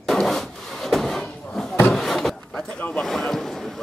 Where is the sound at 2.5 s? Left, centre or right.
Centre.